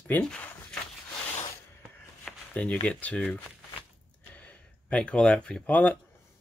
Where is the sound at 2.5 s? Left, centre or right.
Centre.